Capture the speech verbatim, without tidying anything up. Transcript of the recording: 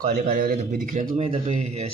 काले काले वाले धब्बे दिख रहे हैं तुम्हें इधर पे।